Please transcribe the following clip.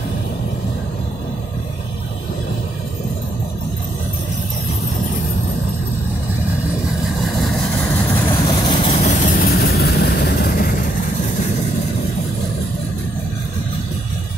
(no speech)